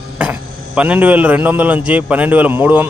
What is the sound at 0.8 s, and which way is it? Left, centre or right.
A man's voice, centre.